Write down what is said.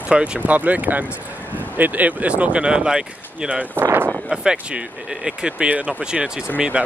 Approach in public, and it's not going to, like, you know, affect you. It could be an opportunity to meet that.